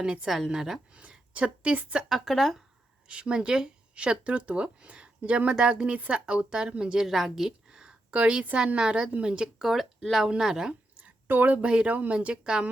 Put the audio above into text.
चालणारा. 36चा आकडा म्हणजे शत्रुत्व. जमदाग्नीचा अवतार म्हणजे रागीट. कळीचा नारद म्हणजे कळ लावणारा. टोळ भैरव म्हणजे काम.